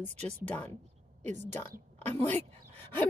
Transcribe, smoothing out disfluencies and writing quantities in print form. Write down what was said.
Just done. Is done. I'm like, I'm